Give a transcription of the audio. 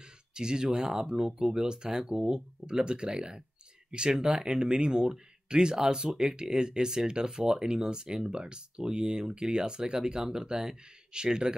चीज़ें जो है आप लोगों को व्यवस्थाएं को उपलब्ध कराई रहा है, etcetera and many more. Trees also act as a shelter for animals and birds. तो ये उनके लिए आश्रय का भी काम करता है, शेल्टर का।